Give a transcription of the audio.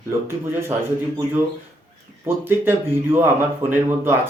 লক্ষ্মী পুজো, সরস্বতী পুজো, প্রত্যেকটা ভিডিও আমার ফোনের মধ্যে আছে।